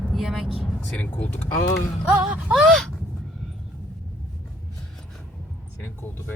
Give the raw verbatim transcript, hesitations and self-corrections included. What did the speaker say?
Yemek. Senin koltuk. Aa. Aa, aa! Senin koltuk.